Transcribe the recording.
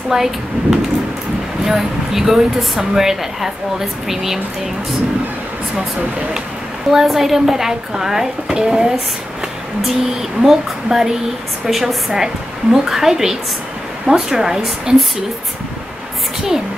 Like, you know, you go into somewhere that have all these premium things. It smells so good. The last item that I got is the Mulk Body Special Set. Mulk hydrates, moisturizes, and soothes skin.